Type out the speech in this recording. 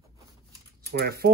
So we have 4